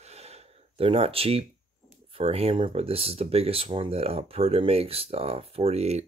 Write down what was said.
They're not cheap for a hammer, but this is the biggest one that Proto makes, 48.